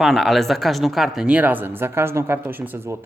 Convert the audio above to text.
Pana, ale za każdą kartę, nie razem, za każdą kartę 800 zł.